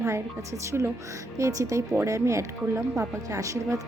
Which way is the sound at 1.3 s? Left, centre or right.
Right.